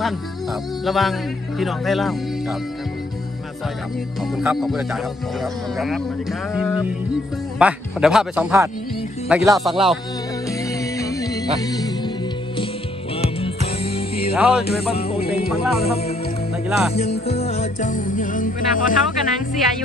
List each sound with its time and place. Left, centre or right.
0.8 s speech: centre
4.4 s speech: centre
10.8 s music: centre
13.4 s music: centre
14.3 s speech: centre
15.0 s speech: centre
15.3 s speech: centre
15.8 s speech: centre
16.6 s speech: centre
16.9 s music: centre